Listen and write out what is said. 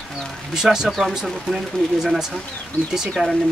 विश्वास छ परमेश्वरको कुनै न कुनै योजना छ। अनि त्यसै कारणले।